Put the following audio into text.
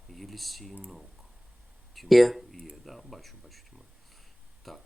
Єлісійнок. Тимур. Є. Є, да, бачу, бачу, Тимур. Так.